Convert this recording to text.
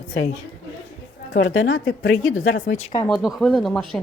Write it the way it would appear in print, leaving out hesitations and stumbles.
Цей координати. Приїду. Зараз ми чекаємо одну хвилину, машину.